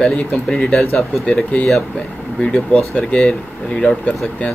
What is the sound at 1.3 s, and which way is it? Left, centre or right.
Speech, left.